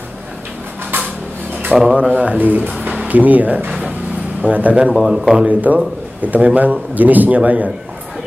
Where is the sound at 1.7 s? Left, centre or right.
Centre.